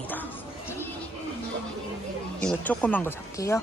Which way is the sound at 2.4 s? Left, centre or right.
Centre.